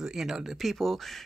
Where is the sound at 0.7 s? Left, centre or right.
Centre.